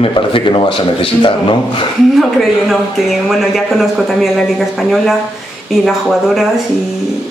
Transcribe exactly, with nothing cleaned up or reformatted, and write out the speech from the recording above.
Me parece que no vas a necesitar, ¿no? No creo yo, no, que bueno, ya conozco también la Liga Española y las jugadoras y.